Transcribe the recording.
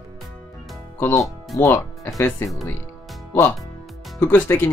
この more efficiently は、副詞的に。